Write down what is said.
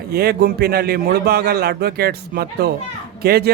A ಗುಂಪಿನಲ್ಲಿ Mulbagal advocates ಮತ್ತು KG.